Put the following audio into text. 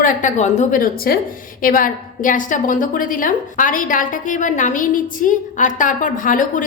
একটা গন্ধ বেরোচ্ছে। এবার গ্যাসটা বন্ধ করে দিলাম। আর এই ডালটাকে এবার নামিয়ে নিচ্ছি। আর তারপর ভালো করে